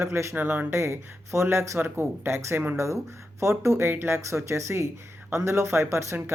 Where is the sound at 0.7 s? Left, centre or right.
Right.